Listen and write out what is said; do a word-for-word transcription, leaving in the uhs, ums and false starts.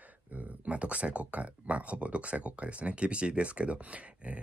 まあ、独裁国家、まあ、ほぼ独裁国家ですね。厳しいですけど、えー。